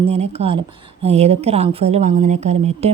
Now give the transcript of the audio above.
ഏതൊക്കെ rank file വാങ്ങുന്നതിനേക്കാളും ഏറ്റവും.